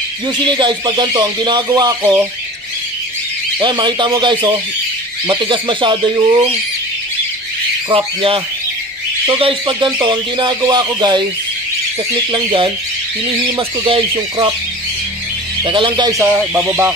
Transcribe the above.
Usually guys, pag ganito, ang ginagawa ko, eh makita mo guys, oh, matigas masyado yung crop niya. So guys, pag ganito, ang ginagawa ko guys, technique lang dyan, hinihimas ko guys yung crop. Teka lang guys ha, bababa.